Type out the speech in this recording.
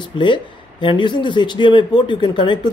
Display, and using this HDMI port you can connect to